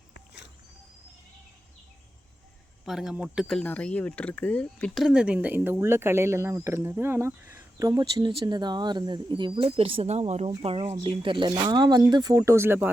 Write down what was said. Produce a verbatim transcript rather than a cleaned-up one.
பாருங்கள், மொட்டுக்கள் நிறைய விட்டுருக்கு. விட்டுருந்தது இந்த இந்த உள்ள கிளையிலலாம் விட்டுருந்தது. ஆனால் ரொம்ப சின்ன சின்னதாக இருந்தது. இது எவ்வளோ பெருசு தான் வரும் பழம் அப்படின்னு தெரில. நான் வந்து ஃபோட்டோஸில்.